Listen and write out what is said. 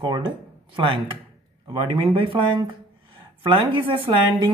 Called flank. What do you mean by flank? Flank is a slanting